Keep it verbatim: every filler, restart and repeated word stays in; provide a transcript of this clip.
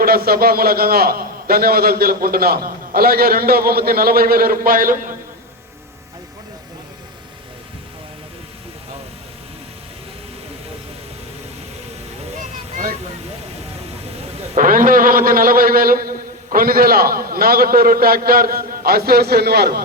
కూడా సభామూలకంగా ధన్యవాదాలు తెలుపుకుంటున్నాం. అలాగే రెండో బహుమతి నలభై వేల రూపాయలు. రెండో బహుమతి నలభై వేలు కొనిదెల నాగటూరు ట్రాక్టర్ అసోసియేషన్ వారు.